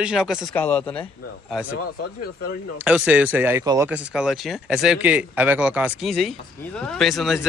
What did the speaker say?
Original com essas calotas, né? Não. Ah, só de esfera original. Eu sei, eu sei. Aí coloca essas calotinhas. Essa aí é o quê? Aí vai colocar umas 15 aí? Umas 15, Pensa nas